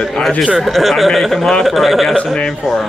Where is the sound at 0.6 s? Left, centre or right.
Centre.